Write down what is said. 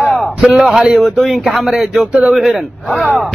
Si loo xaliyo waddooyinka Xamar ee joogtada u xidhan.